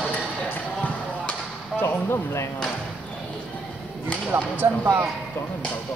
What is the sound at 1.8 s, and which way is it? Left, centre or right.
Speech, left.